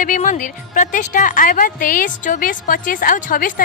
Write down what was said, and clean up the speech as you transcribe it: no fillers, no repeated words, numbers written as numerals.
ଦେବୀ ମନ୍ଦିର ପ୍ରତିଷ୍ଠା ଆଏବା 23, 24, 25 ଆଉ 26।